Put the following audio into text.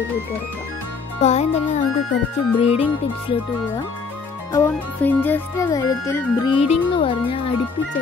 കിടക്കാം. അപ്പോൾ ആദ്യം തന്നെ നമുക്ക് കുറച്ച് ബ്രീഡിങ് ടിപ്സിലോട്ട് പോവാം. അപ്പം ഫിഞ്ചസിന്റെ കാര്യത്തിൽ ബ്രീഡിംഗ് എന്ന് പറഞ്ഞാൽ അടുപ്പിച്ച്.